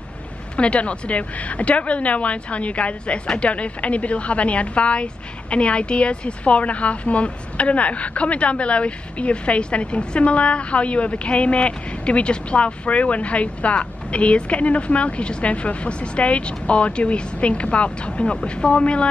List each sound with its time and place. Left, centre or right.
0.6 s a woman's voice: left